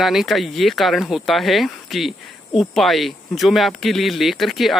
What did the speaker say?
बनाने का ये कारण होता है कि उपाय जो मैं आपके लिए लेकर के